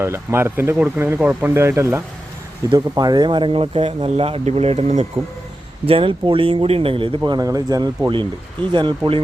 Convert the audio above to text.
മരത്തിന്റെ കൊടുക്കുന്നതിന് കുഴപ്പമുണ്ടായിട്ടല്ല, ഇതൊക്കെ പഴയ മരങ്ങളൊക്കെ നല്ല അടിപൊളിയായിട്ട് തന്നെ നിൽക്കും. ജനൽ പൊളിയും കൂടി ഉണ്ടെങ്കിൽ, ഇതിപ്പോൾ കണങ്ങൾ ജനൽ പൊളിയുണ്ട്, ഈ ജനൽ പൊളിയും.